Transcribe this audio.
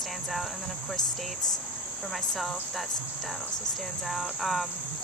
Stands out, and then of course states for myself, that also stands out.